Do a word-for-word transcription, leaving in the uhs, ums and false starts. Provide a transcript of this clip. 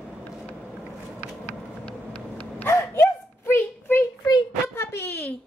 Yes! Free, free, free, good puppy!